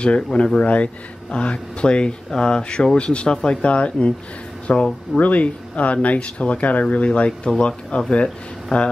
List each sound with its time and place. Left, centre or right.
0.0 s speech: left
7.2 s speech: left